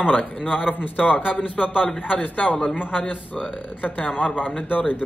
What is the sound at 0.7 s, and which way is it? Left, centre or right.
Speech, left.